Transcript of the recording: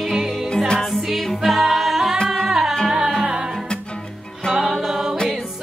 I see fire hollow.